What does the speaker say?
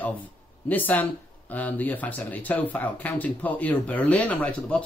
Of Nisan, the year 5780, for our counting, Po Ir Berlin. I'm right at the bottom.